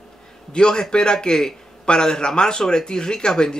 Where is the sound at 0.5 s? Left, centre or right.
Left.